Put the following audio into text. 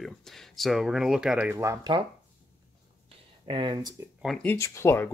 So we're going to look at a laptop, and on each plug